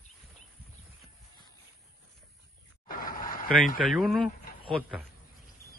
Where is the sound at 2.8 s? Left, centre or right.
Left.